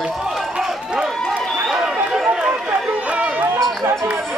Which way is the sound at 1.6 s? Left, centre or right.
Centre.